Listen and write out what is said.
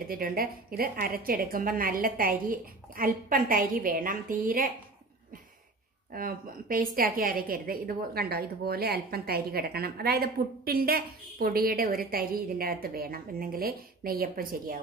എടുത്തിട്ടുണ്ട്. ഇത് അരച്ചെടുക്കുമ്പോൾ നല്ല തരി, അല്പം തരി വേണം. തീരെ പേസ്റ്റാക്കി അരയ്ക്കരുത്. ഇത് കണ്ടോ, ഇതുപോലെ അല്പം തരി കിടക്കണം. അതായത് പുട്ടിന്റെ പൊടിയുടെ ഒരു തരി ഇതിന്റെ അകത്ത് വേണം, എന്നെങ്കിലേ നെയ്യപ്പം ശരിയാവും.